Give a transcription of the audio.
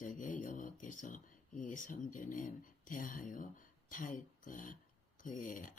적에 여호와께서 이 성전에 대하여 다윗과 그의